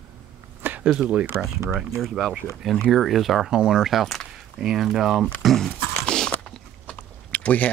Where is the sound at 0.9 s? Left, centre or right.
Centre.